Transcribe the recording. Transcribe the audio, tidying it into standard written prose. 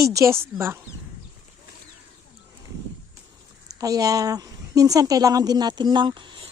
Digest ba? Kaya minsan kailangan din natin ng